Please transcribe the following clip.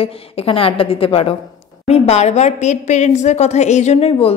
এখানে আড্ডা দিতে পারো। আমি বারবার পেট পেরেন্টসদের কথা এই জন্যই।